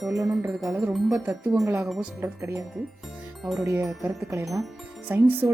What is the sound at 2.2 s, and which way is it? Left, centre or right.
Speech, right.